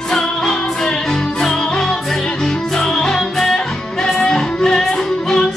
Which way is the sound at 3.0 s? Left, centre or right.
Centre.